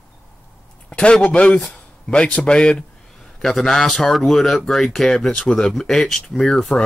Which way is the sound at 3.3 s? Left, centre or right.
Centre.